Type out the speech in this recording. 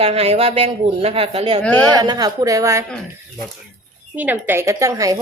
ก็ให้ว่าแบ่งบุญนะคะ ก็แล้วแต่นะคะ ผู้ใดว่ามีน้ำใจก็จั่งให้